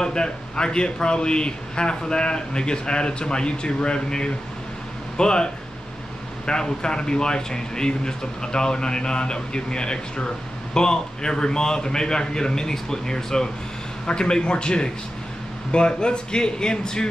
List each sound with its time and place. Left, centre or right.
0.0 s speech: centre